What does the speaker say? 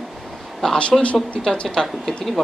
তা আসল শক্তিটা হচ্ছে ঠাকুরকে তিনি।